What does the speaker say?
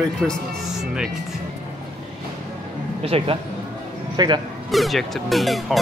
Merry Christmas. Snyggt. Ursäkta? Ursäkta? Rejected me.